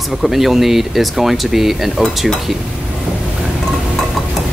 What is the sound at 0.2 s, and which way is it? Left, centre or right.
Speech, centre.